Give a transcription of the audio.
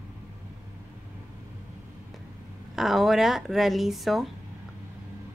Ahora realizo